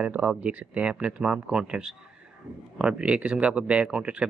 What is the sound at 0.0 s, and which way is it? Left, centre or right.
Speech, right.